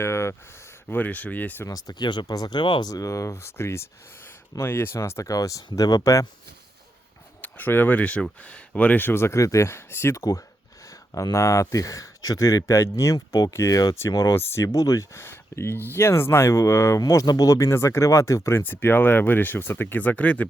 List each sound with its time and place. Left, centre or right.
0.0 s speech: left
1.6 s speech: left
2.9 s speech: left
4.9 s speech: left
7.4 s speech: left
10.2 s speech: left
13.1 s speech: left
13.5 s speech: left
18.6 s speech: left